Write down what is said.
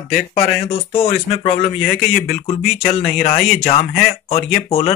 देख पा रहे हैं दोस्तों, और इसमें प्रॉब्लम यह है कि ये बिल्कुल भी चल नहीं रहा है, ये जाम है और ये पोलर।